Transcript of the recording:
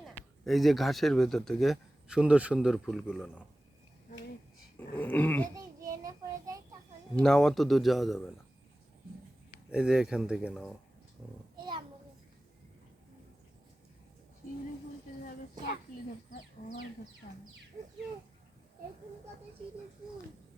এই যে ঘাসের ভেতর থেকে সুন্দর সুন্দর ফুলগুলো নাও। না, অত দূর যাওয়া যাবে না, এই যে এখান থেকে নাও। শিউলি ফুল পেতে হবে, চাকলি ধরতে হয়, ওভাবে ধরতে হবে। এখন কত শিউলি ফুল।